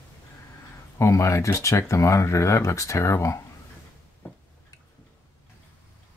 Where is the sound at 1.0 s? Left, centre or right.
Left.